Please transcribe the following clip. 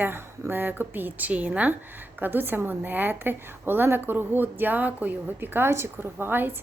Копійчина, кладуться монети. Олена Корогод, дякую, випікаючи короваєць.